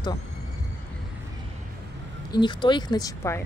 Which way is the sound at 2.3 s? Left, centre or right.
Centre.